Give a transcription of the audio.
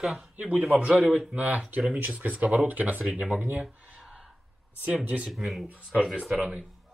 И будем обжаривать на керамической сковородке на среднем огне 7-10 минут с каждой стороны.